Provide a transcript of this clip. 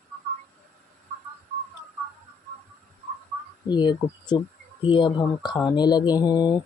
ये गुपचुप भी अब हम खाने लगे हैं।